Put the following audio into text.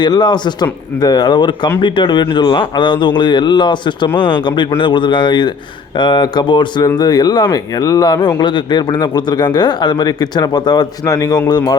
எல்லா சிஸ்டம் இந்த அதாவது ஒரு கம்ப்ளீட்டட் வீடுன்னு சொல்லலாம். அதாவது உங்களுக்கு எல்லா சிஸ்டமும் கம்ப்ளீட் பண்ணி தான் கொடுத்துருக்காங்க. இது கபோர்ட்ஸ்லேருந்து எல்லாமே எல்லாமே உங்களுக்கு கிளியர் பண்ணி தான் கொடுத்துருக்காங்க. அது மாதிரி கிச்சனை பார்த்தா நீங்கள் உங்களுக்கு.